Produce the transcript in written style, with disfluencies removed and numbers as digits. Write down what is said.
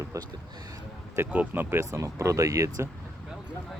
Бачите, Текоп написано, продається.